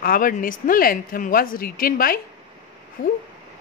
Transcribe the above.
Our national anthem was written by who?